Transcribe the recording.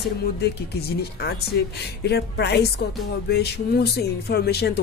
এর মধ্যে কী কী জিনিস আছে, এটার প্রাইস কত হবে, সমস্ত ইনফরমেশান।